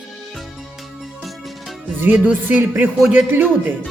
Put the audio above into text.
Звідусіль приходять люди.